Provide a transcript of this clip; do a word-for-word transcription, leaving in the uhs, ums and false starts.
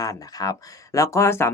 านนะครับ แล้วก็สำ